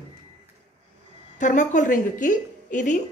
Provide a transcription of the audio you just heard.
Thermocol రింగ్కి ఇది.